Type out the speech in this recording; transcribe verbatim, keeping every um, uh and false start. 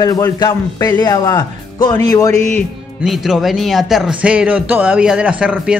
El volcán peleaba con Ivory. Nitro venía tercero todavía de la serpiente.